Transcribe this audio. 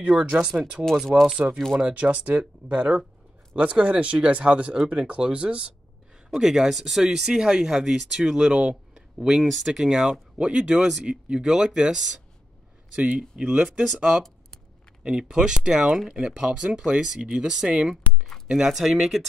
Your adjustment tool as well, so if you want to adjust it better. Let's go ahead and show you guys how this opens and closes. Okay guys, so you see how you have these two little wings sticking out. What you do is you go like this. So you lift this up and you push down and it pops in place. You do the same, and that's how you make it.